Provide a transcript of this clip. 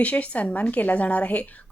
विशेष सन्मान केला जाणार आहे.